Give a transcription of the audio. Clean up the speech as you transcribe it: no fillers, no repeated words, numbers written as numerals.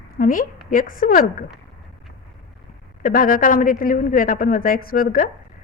आणि एक्स वर्ग. तर भागाकारामध्ये इथे लिहून घेऊयात आपण वजा एक्स वर्ग.